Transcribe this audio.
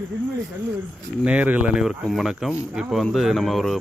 நேயர்கள் அனைவருக்கும் வணக்கம். இப்போ வந்து நம்ம ஒரு